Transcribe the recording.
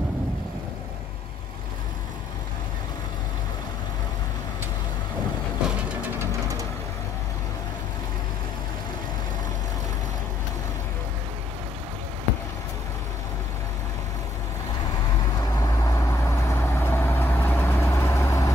(no speech)